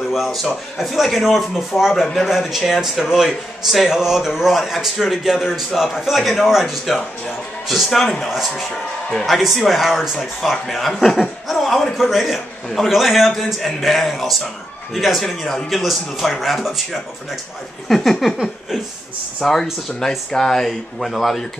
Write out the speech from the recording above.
Well. So I feel like I know her from afar, but I've never had the chance to really say hello. That we were on Extra together and stuff. I feel like I know her, I just don't, you know? She's stunning though, that's for sure. Yeah. I can see why Howard's like, fuck, man, I want to quit radio. I'm gonna go to the Hamptons and bang all summer. You guys can, you know, you can listen to the fucking wrap-up show for the next 5 years. So how are you such a nice guy when a lot of your